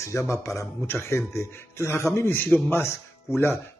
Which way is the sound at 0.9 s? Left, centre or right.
Left.